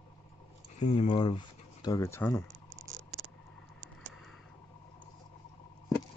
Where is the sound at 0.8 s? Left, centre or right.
Left; by 2.4 s centre.